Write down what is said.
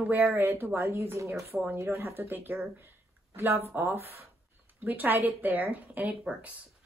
Wear it while using your phone. You don't have to take your glove off. We tried it there and it works.